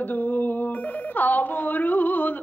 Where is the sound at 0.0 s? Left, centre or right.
Left.